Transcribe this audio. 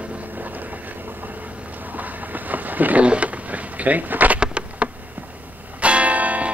Okay. Okay.